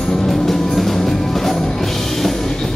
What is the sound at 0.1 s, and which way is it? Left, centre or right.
Music, centre.